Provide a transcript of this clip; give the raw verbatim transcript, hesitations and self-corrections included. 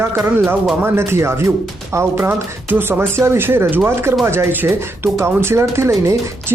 નિરાકરણ લાવવામાં નથી આવ્યું. આ ઉપરાંત જો સમસ્યા વિશે રજૂઆત કરવા જાય છે તો કાઉન્સિલરથી લઈને.